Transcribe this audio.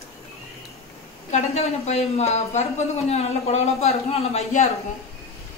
கடைஞ்சா கொஞ்சம் பருப்பு வந்து கொஞ்சம் நல்லா கொழகொழப்பாக இருக்கும், நல்லா மையாக இருக்கும்.